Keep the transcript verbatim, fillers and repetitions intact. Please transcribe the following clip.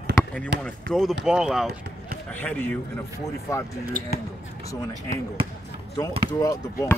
And you wanna throw the ball out ahead of you in a forty-five degree angle. So in an angle. Don't throw out the ball.